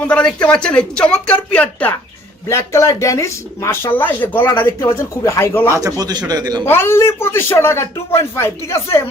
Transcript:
বন্ধুরা দেখতে পাচ্ছেন এই চমৎকার পিয়ারটা, ব্ল্যাক কালার ড্যানিশ, মাশাআল্লাহ। এই যে গলাটা দেখতে পাচ্ছেন, খুবই হাই গলা। আচ্ছা, 2500 টাকা দিলাম। অনলি 2500 টাকা, 2.5, ঠিক আছে।